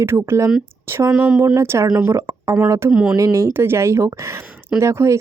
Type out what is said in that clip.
ঢুকলাম 6 নম্বর না 4 নম্বর আমার অত মনে নেই, তো যাই হোক দেখো।